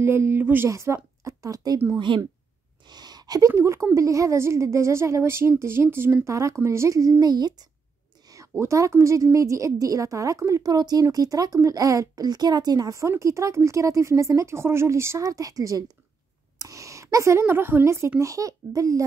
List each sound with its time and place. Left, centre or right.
0.0 s speech: right
0.7 s a woman's voice: right
2.0 s a woman's voice: right
2.9 s a woman's voice: right
6.2 s a woman's voice: right
8.3 s a woman's voice: right